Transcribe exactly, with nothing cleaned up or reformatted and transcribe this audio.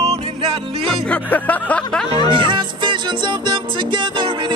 And Natalie. He has visions of them together.